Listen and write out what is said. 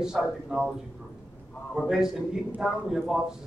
Bayside Technology Group. We're based in Eatontown. We have offices